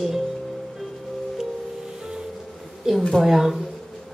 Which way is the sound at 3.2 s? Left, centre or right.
Centre.